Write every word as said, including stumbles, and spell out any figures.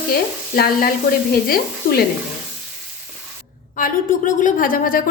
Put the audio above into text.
লাল লাল করে ভেজে তুলে নেব। আলুর টুকরোগুলো ভাজা ভাজা।